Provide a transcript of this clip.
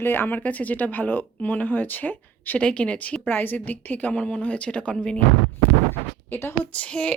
আমার কাছে যেটা ভালো মনে হয়েছে সেটাই কিনেছি। প্রাইসের দিক থেকে আমার মনে হয়েছে এটা কনভিনিয়েন্ট। এটা হচ্ছে।